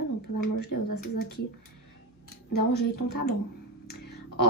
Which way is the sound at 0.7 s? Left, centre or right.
Left.